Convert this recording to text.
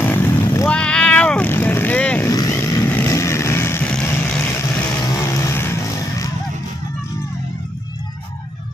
Wow, kani.